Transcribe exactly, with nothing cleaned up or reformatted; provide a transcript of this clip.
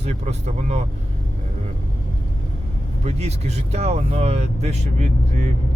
Просто воно е, водійське життя, воно дещо від,